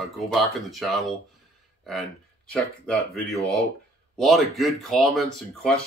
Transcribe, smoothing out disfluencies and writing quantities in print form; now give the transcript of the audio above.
Go back in the channel and check that video out. A lot of good comments and questions.